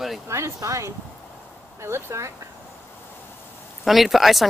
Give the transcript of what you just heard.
Mine is fine. My lips aren't. I need to put ice on.